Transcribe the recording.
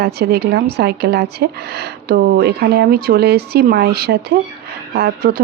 আছে, দেখলাম সাইকেল আছে। তো এখানে আমি চলে এসেছি মায়ের সাথে। আর প্রথম।